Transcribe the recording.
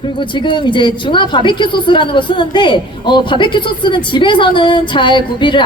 그리고 지금 이제 중화 바베큐 소스라는 거 쓰는데 바베큐 소스는 집에서는 잘 구비를